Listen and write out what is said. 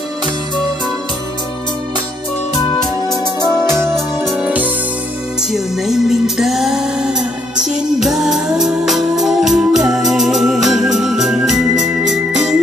Chiều nay mình ta trên bãi này.